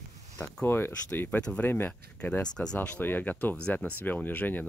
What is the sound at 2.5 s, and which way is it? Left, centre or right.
Speech, centre.